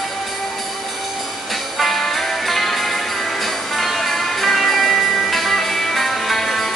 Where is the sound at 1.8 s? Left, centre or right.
Centre.